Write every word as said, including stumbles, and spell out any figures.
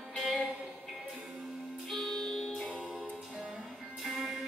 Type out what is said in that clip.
(no speech)